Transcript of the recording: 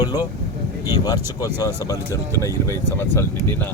ఈ వార్షికోత్సవ సభలు జరుగుతున్న 25 సంవత్సరాలు నిండిన.